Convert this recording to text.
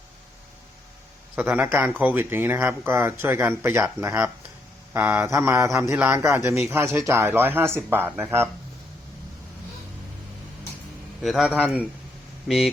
สถานการณ์โควิดอย่างนี้นะครับ ก็ช่วยกันประหยัดนะครับ ถ้ามาทำที่ร้านก็อาจจะมีค่าใช้จ่าย 150 บาทนะครับ หรือถ้าท่าน มี